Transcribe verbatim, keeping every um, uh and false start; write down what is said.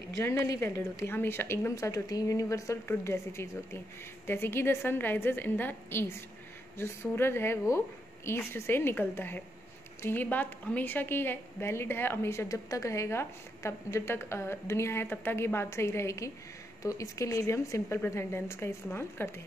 Generally valid होती है, हमेशा एकदम सच होती है, यूनिवर्सल ट्रुथ जैसी चीज़ होती है। जैसे कि the sun rises in the east, जो सूरज है वो ईस्ट से निकलता है। तो ये बात हमेशा की है, वैलिड है, हमेशा जब तक रहेगा तब, जब तक दुनिया है तब तक ये बात सही रहेगी। तो इसके लिए भी हम simple present tense का इस्तेमाल करते हैं।